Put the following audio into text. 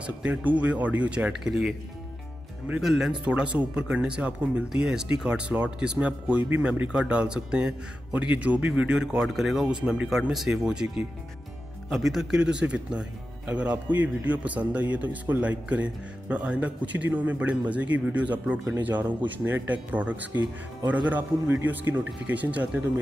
सकते हैं two way audio chat के लिए। कैमरे का लेंस थोड़ा सा ऊपर करने से आपको मिलती है SD card slot, जिसमें आप कोई भी मेमोरी कार्ड डाल सकते हैं और ये जो भी वीडियो रिकॉर्ड करेगा उस मेमोरी कार्ड में सेव हो जाएगी। अभी तक के लिए तो सिर्फ इतना ही। अगर आपको ये वीडियो पसंद आई है तो इसको लाइक करें। मैं आइंदा कुछ ही दिनों में बड़े मज़े की वीडियोस अपलोड करने जा रहा हूँ कुछ नए टेक प्रोडक्ट्स की, और अगर आप उन वीडियोस की नोटिफिकेशन चाहते हैं तो।